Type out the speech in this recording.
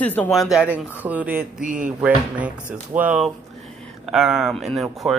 This is the one that included the RedMix as well. And then of course,